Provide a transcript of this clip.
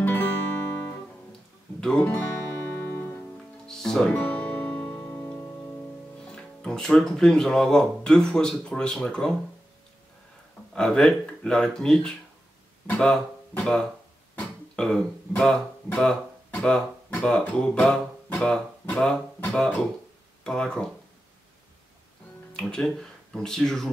Do, Sol. Donc sur le couplet, nous allons avoir deux fois cette progression d'accords avec la rythmique bas, bas, bas, bas, bas, bas, haut, bas, bas, bas, bas, haut, par accord. Ok. Donc si je joue